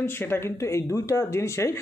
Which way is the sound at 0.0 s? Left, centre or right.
Left.